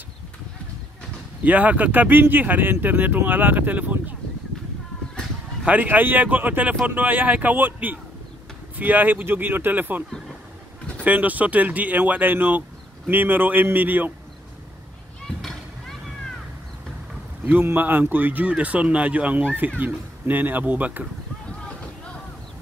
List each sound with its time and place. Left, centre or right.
1.4 s speech: centre
5.7 s speech: right
11.1 s speech: centre
17.5 s speech: right